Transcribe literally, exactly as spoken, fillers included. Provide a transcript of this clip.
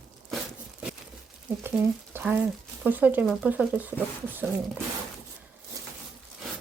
이렇게 잘 부숴주면 부숴줄수록 좋습니다.